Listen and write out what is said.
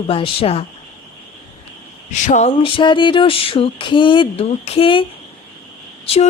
বাসা। সংসারেরও সুখে দুঃখে।